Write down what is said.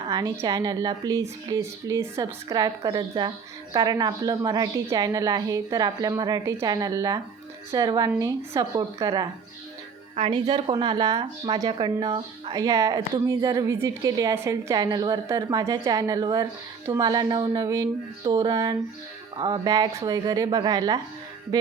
आणि चॅनलला please please please subscribe करत जा, कारण आपलं मराठी चॅनल आहे, तर आपल्या मराठी चॅनलला सर्वांनी सपोर्ट करा. आणि जर कोणाला माझ्याकडनं ह्या तुम्ही जर व्हिजिट केली असेल चॅनलवर, तर माझ्या चॅनलवर तुम्हाला नवनवीन तोरण, बॅग्स वगैरे बघायला.